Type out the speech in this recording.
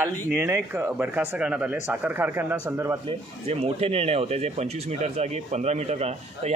काल निर्णय बरखास्त करण्यात आले. साखर कारखान्या संदर्भातले जे मोठे निर्णय होते, जे 25 मीटरच्या जागी 15 मीटर करणार, तर.